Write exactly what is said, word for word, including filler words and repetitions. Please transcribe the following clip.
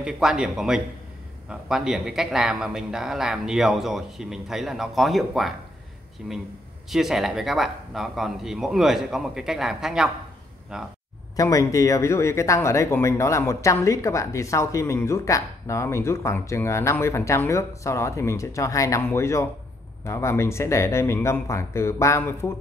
Cái quan điểm của mình, quan điểm cái cách làm mà mình đã làm nhiều rồi thì mình thấy là nó có hiệu quả thì mình chia sẻ lại với các bạn. Đó, còn thì mỗi người sẽ có một cái cách làm khác nhau. Đó. Theo mình thì ví dụ như cái tăng ở đây của mình đó là một trăm lít các bạn, thì sau khi mình rút cạn đó, mình rút khoảng chừng năm mươi phần trăm nước, sau đó thì mình sẽ cho hai nắm muối vô. Đó, và mình sẽ để đây mình ngâm khoảng từ ba mươi phút.